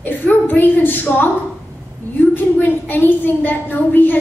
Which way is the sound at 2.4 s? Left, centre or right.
Left.